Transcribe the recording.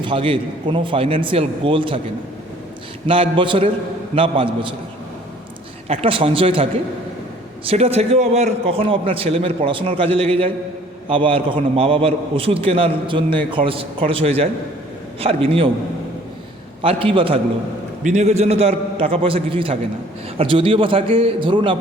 ভাগের কোনো ফাইন্যান্সিয়াল গোল থাকে না, না এক বছরের না 5 বছরের। একটা সঞ্চয় থাকে, সেটা থেকেও আবার কখনও আপনার ছেলেমেয়ের পড়াশোনার কাজে লেগে যায়, আবার কখনও মা বাবার ওষুধ কেনার জন্যে খরচ খরচ হয়ে যায়। আর বিনিয়োগ আর কী বা থাকলো? বিনিয়োগের জন্য তো আর টাকা পয়সা কিছুই থাকে না। আর যদিও বা থাকে, ধরুন।